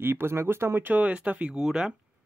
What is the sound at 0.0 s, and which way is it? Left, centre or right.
Speech, right.